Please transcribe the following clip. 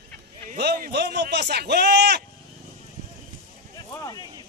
Vamos, vamos, Passaguá!